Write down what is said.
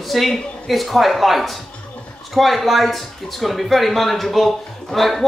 See, it's quite light. It's quite light, it's going to be very manageable. Right,